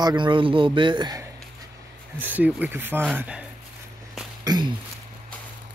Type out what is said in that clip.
Logging road a little bit and see what we can find.